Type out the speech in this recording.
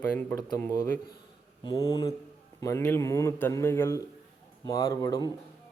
பயன்படுத்தும் போது மண்ணில் மூணு தன்மைகள் மாறுபடும்.